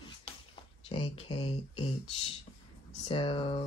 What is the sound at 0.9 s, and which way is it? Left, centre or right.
Speech, centre.